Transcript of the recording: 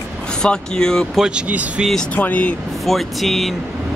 Fuck you, Portuguese Feast 2014.